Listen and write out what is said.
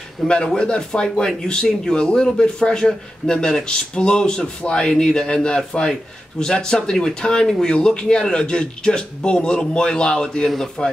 No matter where that fight went, you seemed you were a little bit fresher, and then that explosive flying knee to end that fight. Was that something you were timing? Were you looking at it, or just boom, a little Muay Lao at the end of the fight?